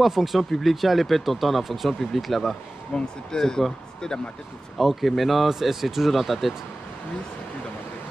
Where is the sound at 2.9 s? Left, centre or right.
Left.